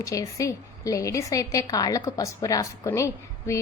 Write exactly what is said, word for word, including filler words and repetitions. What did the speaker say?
చేసి, లేడీస్ అయితే కాళ్లకు పసుపు రాసుకుని.